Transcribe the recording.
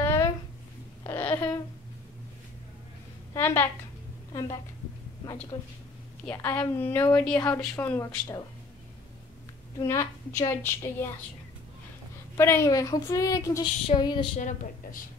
Hello? Hello? I'm back. I'm back. Magically. Yeah, I have no idea how this phone works though. Do not judge the Yasser. But anyway, hopefully I can just show you the setup like this.